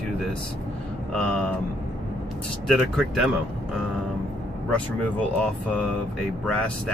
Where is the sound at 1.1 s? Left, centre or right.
Centre.